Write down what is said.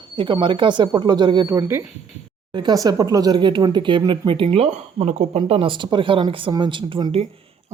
ఇక మరి కాసేపట్లో జరిగేటువంటి కేబినెట్ మీటింగ్లో మనకు పంట నష్టపరిహారానికి సంబంధించినటువంటి